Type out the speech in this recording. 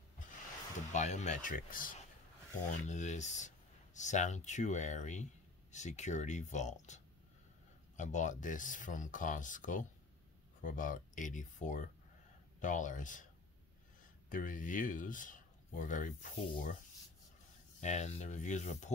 The biometrics on this Sanctuary Security Vault. I bought this from Costco for about $84. The reviews were very poor, and the reviews were poor.